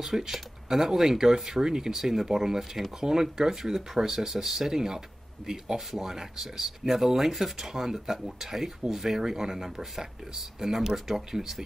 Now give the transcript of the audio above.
Switch, and that will then go through, and you can see in the bottom left hand corner, go through the process of setting up the offline access. Now the length of time that that will take will vary on a number of factors. The number of documents that